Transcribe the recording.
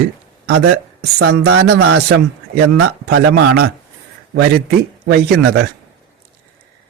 അത് സന്താനനാശം എന്ന ഫലമാണ് വരുത്തി വയ്ക്കുന്നത്.